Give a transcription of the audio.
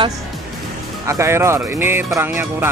Agak error, ini terangnya kurang.